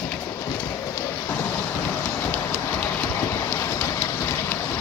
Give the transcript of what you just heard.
(no speech)